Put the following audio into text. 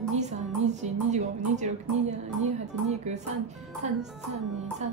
23、24、25、26、27、28、29、3、3、3、2、3。